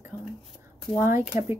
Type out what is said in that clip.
Why Capricorn?